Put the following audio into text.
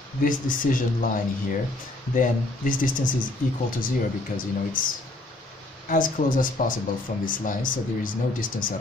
this decision line here, then this distance is equal to 0 because, you know, it's as close as possible from this line, so there is no distance at